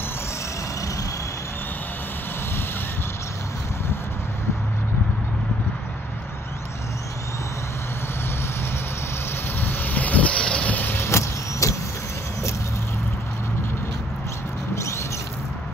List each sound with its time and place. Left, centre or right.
9.6 s vehicle: left
11.0 s vehicle: left